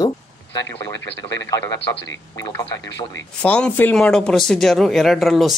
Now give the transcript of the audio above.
Thank you for your interest in availing Kuiper App subsidy. We will contact you shortly. Form fill ಮಾಡೋ procedure ಎರಡರಲ್ಲೂ.